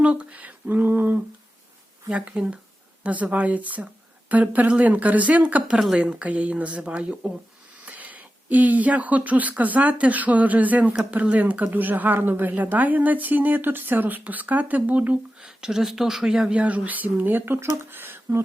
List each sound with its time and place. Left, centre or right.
0.0 s a sound: centre
2.0 s speech: centre
15.4 s speech: centre; by 18.2 s right